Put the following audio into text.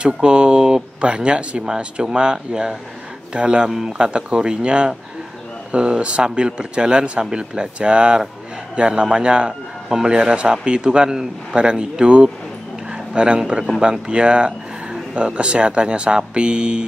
Cukup banyak sih Mas, cuma ya dalam kategorinya sambil berjalan sambil belajar. Ya namanya memelihara sapi itu kan barang hidup, barang berkembang biak, kesehatannya sapi.